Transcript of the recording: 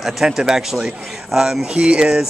Attentive, actually. He is